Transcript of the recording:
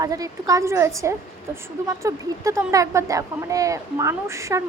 বাজারে একটু কাজ রয়েছে, তো শুধুমাত্র ভিড়টা তোমরা একবার দেখো, মানে মানুষ আর।